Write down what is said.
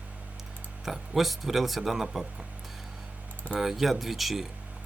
Так, ось створилася дана папка. Я двічі.